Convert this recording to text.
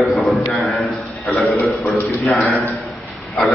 समस्याएं हैं, अलग अलग परिस्थितियां हैं।